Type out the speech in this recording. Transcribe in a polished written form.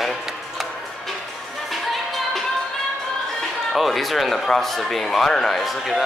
Oh, these are in the process of being modernized. Look at that.